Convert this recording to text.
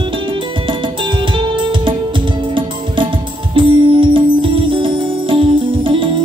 (no speech)